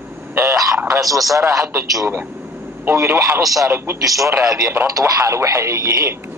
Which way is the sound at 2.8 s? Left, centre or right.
Right.